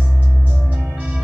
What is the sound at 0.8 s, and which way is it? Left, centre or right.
Throbbing, right.